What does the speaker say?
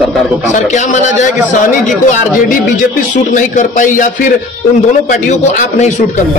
सरकार को काम। सर क्या माना जाए कि सहनी जी को RJD BJP suit नहीं कर पाई या फिर उन दोनों पार्टियों को आप नहीं सूट कर पाए?